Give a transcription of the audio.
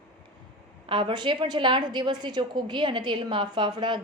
આ વર્ષે પણ છેલ્લા 8 દિવસથી ચોખ્ખું ઘી અને તેલમાં ફાફડા.